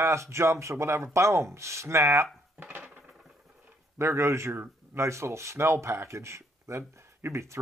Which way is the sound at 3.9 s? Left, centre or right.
Right.